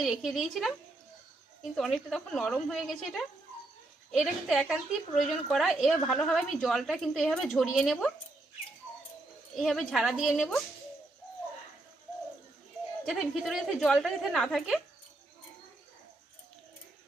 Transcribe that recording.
রেখে দিয়েছিলাম, কিন্তু অনেকটা তখন নরম হয়ে গেছে। এটা কিন্তু একান্তই প্রয়োজন করা। এবার ভালোভাবে আমি জলটা কিন্তু এভাবে ঝরিয়ে নেব, এইভাবে ঝাড়া দিয়ে নেব, যাতে ভিতরে যাতে জলটা যাতে না থাকে।